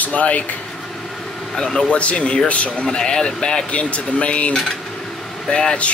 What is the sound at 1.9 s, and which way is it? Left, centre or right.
Speech, left.